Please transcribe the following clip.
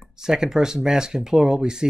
Second person masculine plural, we see